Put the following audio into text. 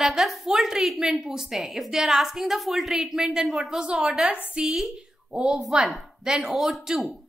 अगर full treatment पूछते हैं, if they are asking the full treatment, then what was the order? CO1, then O2.